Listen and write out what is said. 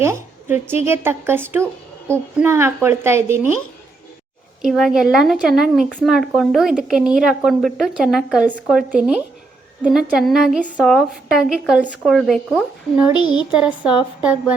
ರುಚಿಗೆ ತಕ್ಕಷ್ಟು ಉಪ್ಪನ್ನ ಹಾಕ್ಕೊಳ್ತಾ ಇದ್ದೀನಿ. ಇವಾಗೆಲ್ಲನೂ ಚೆನ್ನಾಗಿ ಮಿಕ್ಸ್ ಮಾಡಿಕೊಂಡು ಇದಕ್ಕೆ ನೀರು ಹಾಕ್ಕೊಂಡ್ಬಿಟ್ಟು ಚೆನ್ನಾಗಿ ಕಲಿಸ್ಕೊಳ್ತೀನಿ. ಇದನ್ನು ಚೆನ್ನಾಗಿ ಸಾಫ್ಟಾಗಿ ಕಲಿಸ್ಕೊಳ್ಬೇಕು. ನೋಡಿ, ಈ ಥರ ಸಾಫ್ಟಾಗಿ.